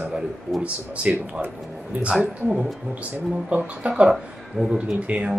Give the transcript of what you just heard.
ながる法律とか制度もあると思うので、そういったものをもっともっと専門家の方から能動的に提案。